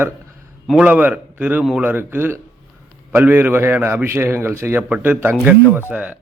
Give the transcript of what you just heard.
மூலவர் திருமூலருக்கு பல்வேறு வகையான அபிஷேகங்கள் செய்யப்பட்டு தங்க கவச